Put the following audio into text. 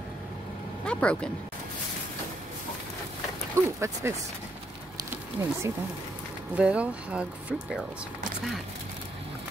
Not broken. Ooh, what's this? I didn't even see that. Little Hug fruit barrels. What's that?